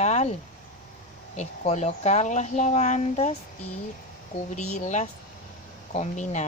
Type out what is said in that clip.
Es colocar las lavandas y cubrirlas con vinagre.